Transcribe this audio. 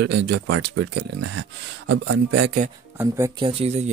जो है पार्टिसिपेट कर लेना है। अब अनपैक है, अनपैक क्या चीज़ है?